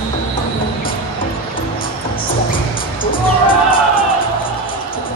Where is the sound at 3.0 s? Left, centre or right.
Centre.